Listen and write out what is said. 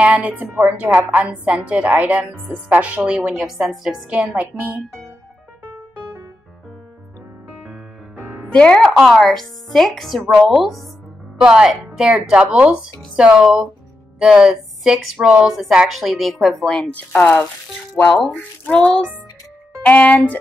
And it's important to have unscented items, especially when you have sensitive skin like me. There are 6 rolls, but they're doubles, so the 6 rolls is actually the equivalent of 12 rolls. And